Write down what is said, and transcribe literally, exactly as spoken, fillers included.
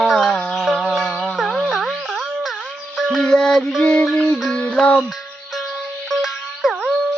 একদিন গেলাম।